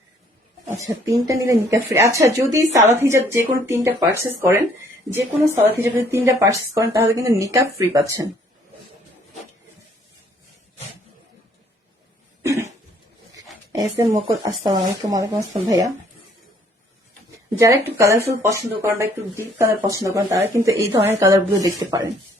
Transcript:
আচ্ছা, তিনটা নিলে নিকাব ফ্রি। আচ্ছা, যদি সালাত হিজাব যে কোনো তিনটা পারচেস করেন, যে কোনো সালাত হিজাব যদি তিনটা পারচেস করেন, তাহলে কিন্তু নিকাব ফ্রি পাচ্ছেন। এস এম মুকুল, আসসালামু আলাইকুম। ওয়ালাইকুম আসসালাম ভাইয়া। যারা একটু কালারফুল পছন্দ করেন বা একটু ডিপ কালার পছন্দ করেন, তারা কিন্তু এই ধরনের কালার গুলো দেখতে পারেন।